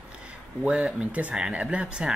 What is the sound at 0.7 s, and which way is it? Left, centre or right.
Speech, centre.